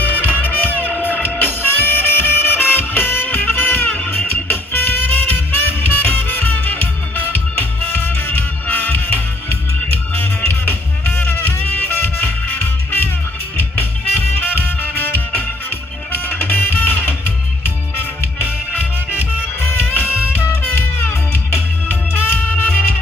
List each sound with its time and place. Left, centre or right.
0.0 s music: left
19.6 s music: left